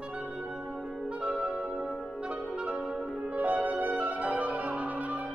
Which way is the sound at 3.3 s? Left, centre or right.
Right.